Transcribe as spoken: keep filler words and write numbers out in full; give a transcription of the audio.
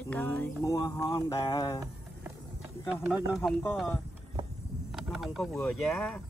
Ừ, mua Honda nó nó nó không có nó không có vừa giá.